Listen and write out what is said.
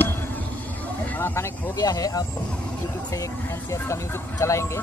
हाँ, कनेक्ट हो गया है। अब यूट्यूब से एक NCS का म्यूजिक चलाएंगे।